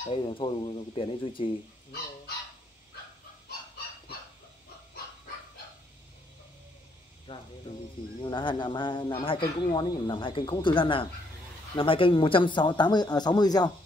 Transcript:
Đây là thôi tiền đấy duy trì. Nhưng làm hai kênh cũng ngon đấy, làm hai kênh không thời gian làm. Làm hai kênh 160 80 60 video.